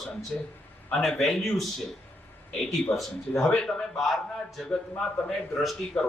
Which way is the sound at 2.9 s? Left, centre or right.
Left.